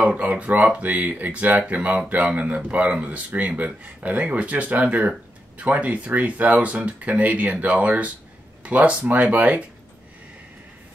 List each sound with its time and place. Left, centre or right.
0.0 s speech: right